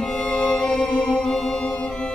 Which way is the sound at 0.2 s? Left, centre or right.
Centre.